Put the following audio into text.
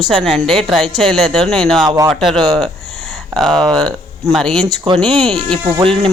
చూసానండి, ట్రై చేయలేదు నేను. ఆ వాటర్ మరిగించుకొని ఈ పువ్వుల్ని.